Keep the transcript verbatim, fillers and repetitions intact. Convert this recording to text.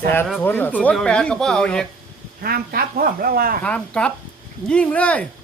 แปดศูนย์ศูนย์แปดก็บ่เอาอีก ห้ามกลับพร้อมแล้วว่า ห้ามกลับ ยิ่งเลย